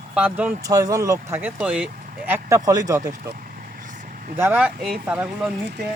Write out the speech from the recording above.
5 জন 6 জন লোক থাকে, তো এই একটা ফলই যথেষ্ট। যারা এই চারাগুলো নিতে